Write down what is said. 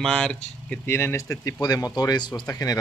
March que tienen este tipo de motores o esta generación.